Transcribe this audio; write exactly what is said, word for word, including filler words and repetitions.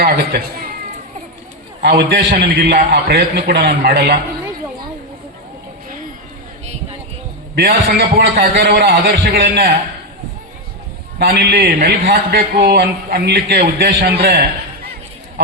ಆಗುತ್ತೆ. ಆ ಉದ್ದೇಶ ನನಗಿಲ್ಲ, ಆ ಪ್ರಯತ್ನ ಕೂಡ ನಾನು ಮಾಡಲ್ಲ. ಬಿ ಆರ್ ಸಂಗಪ್ಪಗೌಡ ಕಾಕರವರ ಆದರ್ಶಗಳನ್ನ ನಾನಿಲ್ಲಿ ಮೆಲ್ಕ್ ಹಾಕಬೇಕು ಅನ್ ಅನ್ಲಿಕ್ಕೆ ಉದ್ದೇಶ ಅಂದ್ರೆ.